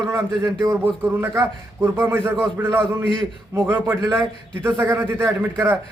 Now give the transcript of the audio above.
आमच्या जनतेवर बोज करू नका. कृपा म्हैसरकर हॉस्पिटल अजूनही मोकळं पडलेलं आहे, तिथं सगळ्यांना तिथे ॲडमिट करा.